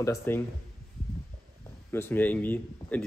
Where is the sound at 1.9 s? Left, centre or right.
Centre.